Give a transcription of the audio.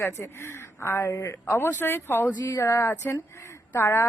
গেছে। আর অবশ্যই ফৌজি যারা আছেন তারা।